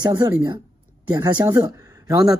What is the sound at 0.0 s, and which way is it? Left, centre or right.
Speech, centre.